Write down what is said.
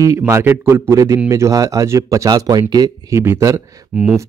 Market कुल पूरे दिन में जो है आज 50 पॉइंट के ही भीतर मूव।